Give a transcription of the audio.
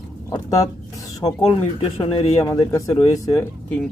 অর্থাৎ সকল মিউটেশনেরই আমাদের কাছে রয়েছে কিং।